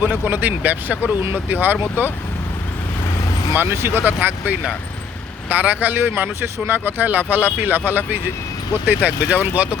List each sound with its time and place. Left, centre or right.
0.3 s speech: right
3.5 s speech: right